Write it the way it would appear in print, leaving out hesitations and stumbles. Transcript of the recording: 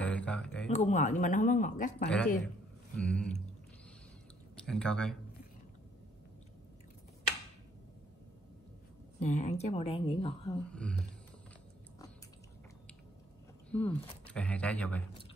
Để coi, để. Nó cũng ngọt nhưng mà nó không có ngọt gắt bằng cái kia. Ừ. Anh coi coi. Nè, ăn trái màu đen nghĩ ngọt hơn. Ừ. Ừ. Đây, hai trái vô coi.